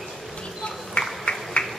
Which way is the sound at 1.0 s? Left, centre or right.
Left.